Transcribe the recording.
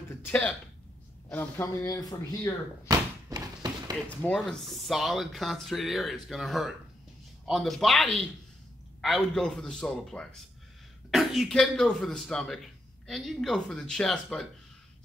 The tip, and I'm coming in from here, it's more of a solid, concentrated area. It's gonna hurt. On the body, I would go for the solar plex. You can go for the stomach, and you can go for the chest, but